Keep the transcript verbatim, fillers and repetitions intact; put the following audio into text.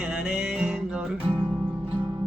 안에 너를.